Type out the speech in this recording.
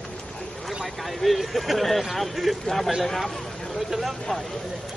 ไม่ไปไกลพี่ ครับไปเลยครับ เราจะเริ่มถอย